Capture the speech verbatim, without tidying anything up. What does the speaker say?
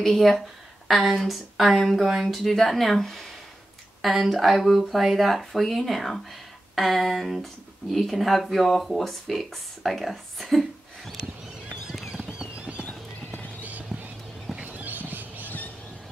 Here, and I am going to do that now, and I will play that for you now, and you can have your horse fix, I guess.